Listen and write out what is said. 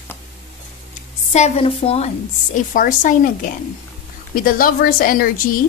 Seven of Wands, a fire sign again. With the Lover's energy.